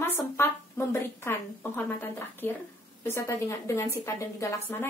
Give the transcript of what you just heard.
Sempat memberikan penghormatan terakhir beserta dengan Sita dan juga Laksmana.